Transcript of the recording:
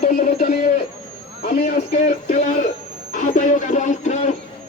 ধন্যবাদ জানিয়ে আমি আজকের খেলার আহ্বায়ক এবং খেলার।